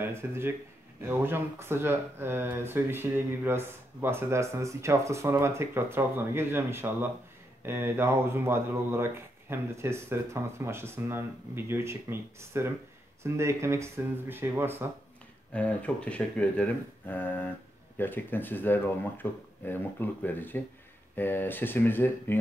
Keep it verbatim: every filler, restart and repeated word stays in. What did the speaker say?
Ziyaret edecek. E, hocam kısaca e, söyleşiyle ilgili biraz bahsederseniz. İki hafta sonra ben tekrar Trabzon'a geleceğim inşallah. E, daha uzun vadeli olarak hem de tesisleri tanıtım açısından videoyu çekmek isterim. Sizin de eklemek istediğiniz bir şey varsa. Ee, çok teşekkür ederim. Ee, gerçekten sizlerle olmak çok e, mutluluk verici. E, sesimizi dünya